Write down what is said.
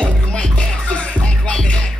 You might catch this. Act like an actor.